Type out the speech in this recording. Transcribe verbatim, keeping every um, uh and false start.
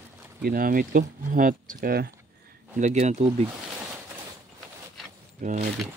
Ginamit ko at saka nilagyan ng tubig. Grabe.